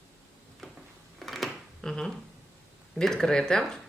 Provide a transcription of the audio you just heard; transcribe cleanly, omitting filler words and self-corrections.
Угу. Відкрити.